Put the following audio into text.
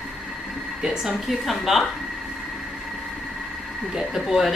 Get some cucumber. Get the boiled